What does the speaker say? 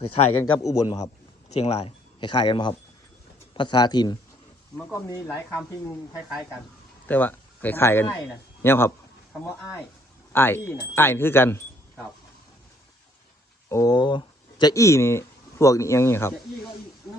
คล้ายๆกันกับอุบลบ่ครับเชียงรายคล้ายๆกันบ่ครับ ภาษาถิ่น มันก็มีหลายคำที่คล้ายๆกัน แต่ว่าคล้ายๆกัน อ้ายนะ เนี่ยครับ คำว่าอ้าย อ้าย อี้นะ อ้ายคือกัน ครับ โอ้จะอี้นี่พวกนี้ยังนี่ครับ จะอี้ก็